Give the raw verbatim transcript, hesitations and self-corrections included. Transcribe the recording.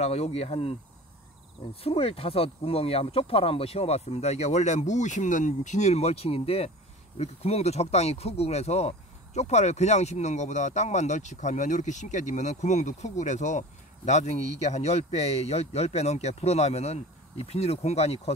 여기 한 스물다섯 구멍에 한번 쪽파를 한번 심어봤습니다. 이게 원래 무 심는 비닐 멀칭인데 이렇게 구멍도 적당히 크고 그래서 쪽파를 그냥 심는 것보다 땅만 널찍하면 이렇게 심게 되면은 구멍도 크고 그래서 나중에 이게 한 열 배, 열, 열 배 넘게 불어나면은 이 비닐 공간이 커.